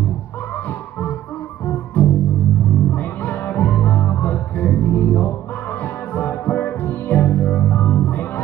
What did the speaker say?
Hanging out in Albuquerque, oh my eyes are perky after a long hanging.